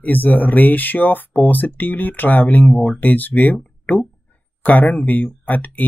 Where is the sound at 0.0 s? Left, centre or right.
Left.